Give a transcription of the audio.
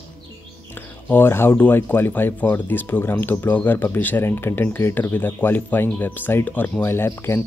और how do I qualify for this program? तो blogger, publisher and content creator with a qualifying website और mobile app can